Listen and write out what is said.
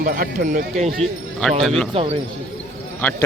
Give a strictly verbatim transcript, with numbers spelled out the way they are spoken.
Number अठ्ठ्याण्णव एक्क्याऐंशी अठ्ठ्याण्णव. चौऱ्याऐंशी. अठ्ठ्या.